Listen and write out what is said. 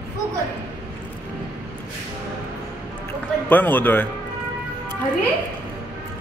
पळय मगो दोळे. अरे.